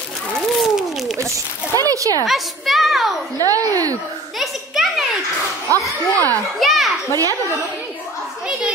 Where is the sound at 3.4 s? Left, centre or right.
Right.